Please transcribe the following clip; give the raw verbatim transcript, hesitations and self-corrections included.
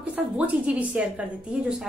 के साथ वो चीजें भी शेयर कर देती है जो शायद।